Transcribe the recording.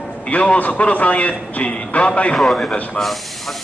業所 3H ドア開放お願いいたします。